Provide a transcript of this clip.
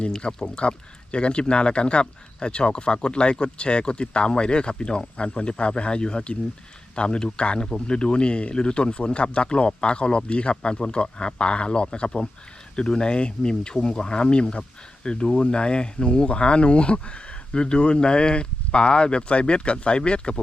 นินครับผมครับเจอกันคลิปหน้าแล้วกันครับถ้าชอบก็ฝากกดไลค์กดแชร์กดติดตามไว้เด้อครับพี่น้องผ่านผลจะพาไปหาอยู่หากินตามฤดูกาลครับผมฤดูนี้ฤดูต้นฝนครับดักรอบปลาเข้ารอบดีครับผ่านผลก็หาปลาหารอบนะครับผมฤดูไหนมิมชุมก็หามิมครับฤดูไหนหนูก็หาหนู ฤดูไหนปลาแบบใส่เบ็ดกับใส่เบ็ดครับผม